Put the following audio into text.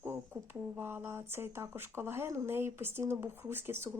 купувала цей також колаген, у неї постійно був хрускіт суглобів.